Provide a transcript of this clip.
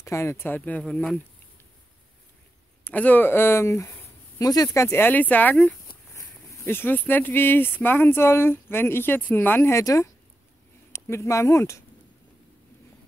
Keine Zeit mehr für einen Mann. Also, muss jetzt ganz ehrlich sagen, ich wüsste nicht, wie ich es machen soll, wenn ich jetzt einen Mann hätte mit meinem Hund.